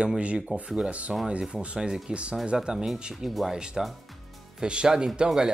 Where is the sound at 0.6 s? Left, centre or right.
Centre.